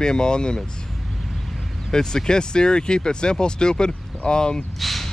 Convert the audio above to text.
Being on them, it's the KISS theory, keep it simple, stupid.